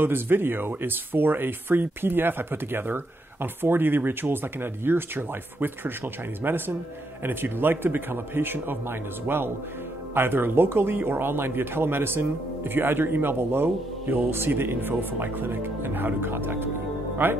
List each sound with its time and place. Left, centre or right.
0.0 s speech: right